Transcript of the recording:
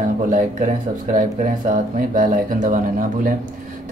Channel को like करें, subscribe करें, साथ में बेल आइकन दबाना ना भूलें।